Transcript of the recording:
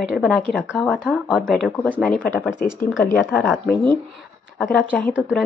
Batter बना के रखा हुआ था और बैटर को बस मैंने फटाफट से स्टीम कर लिया था रात में ही। अगर आप चाहें तो तुरंत।